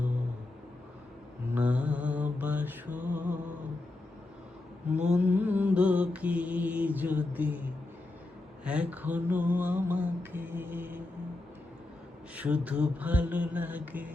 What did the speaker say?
না বাসো, মন্দ কি যদি এখনো আমাকে শুধু ভালো লাগে।